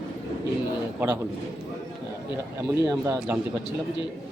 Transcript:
এই করা হলো। এমনই আমরা জানতে পারছিলাম যে।